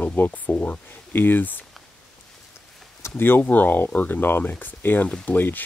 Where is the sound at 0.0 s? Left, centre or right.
Left.